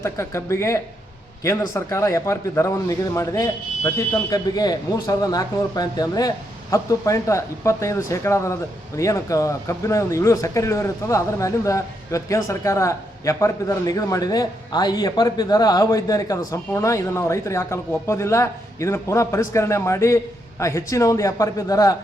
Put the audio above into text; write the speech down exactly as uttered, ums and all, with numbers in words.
ತಕ್ಕ ಕಬ್ಬಿಗೆ ಕೇಂದ್ರ ಸರ್ಕಾರ F R P ದರವನ್ನು ನಿಗದಿ ಮಾಡಿದೆ. ಪ್ರತಿ ಟನ್ ಕಬ್ಬಿಗೆ ಮೂರು ಸಾವಿರದ ನಾಲ್ಕುನೂರು ರೂಪಾಯಿ ಅಂತ ಅಂದರೆ ಹತ್ತು ಪಾಯಿಂಟ್ ಇಪ್ಪತ್ತೈದು ಶೇಕಡಾದ ಒಂದು ಏನು ಕ- ಕಬ್ಬಿನ ಒಂದು ಇಳುವರಿ, ಸಕ್ಕರೆ ಇಳುವರಿ ಇರ್ತದೆ, ಅದರ ಮೇಲಿಂದ ಇವತ್ತು ಕೇಂದ್ರ ಸರ್ಕಾರ F R P ದರ ನಿಗದಿ ಮಾಡಿದೆ. ಆ ಈ F R P ದರ ಅವೈಜ್ಞಾನಿಕ ಅದು ಸಂಪೂರ್ಣ. ಇದನ್ನು ನಾವು ರೈತರು ಯಾವ ಕಾಲಕ್ಕೂ ಒಪ್ಪೋದಿಲ್ಲ. ಇದನ್ನು ಪುನಃ ಪರಿಷ್ಕರಣೆ ಮಾಡಿ ಆ ಹೆಚ್ಚಿನ ಒಂದು F R P ದರ.